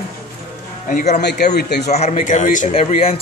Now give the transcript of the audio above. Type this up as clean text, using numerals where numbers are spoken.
And you gotta make everything. So I had to make every end.